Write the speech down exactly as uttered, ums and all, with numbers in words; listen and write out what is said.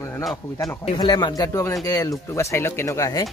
ধৰণৰ অসুবিধা নহয়। এইফালে মাডগাৰ্ডটো আপোনালোকে লুকটো বা চাই লওক কেনেকুৱা আহে।